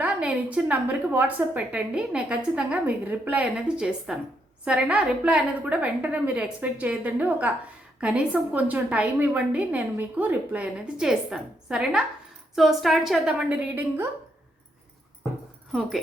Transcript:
నేను ఇచ్చిన నంబర్కి వాట్సాప్ పెట్టండి, నేను ఖచ్చితంగా మీకు రిప్లై అనేది చేస్తాను, సరేనా? రిప్లై అనేది కూడా వెంటనే మీరు ఎక్స్పెక్ట్ చేయొద్దండి, ఒక కనీసం కొంచెం టైం ఇవ్వండి, నేను మీకు రిప్లై అనేది చేస్తాను, సరేనా? సో స్టార్ట్ చేద్దామండి రీడింగ్. ఓకే.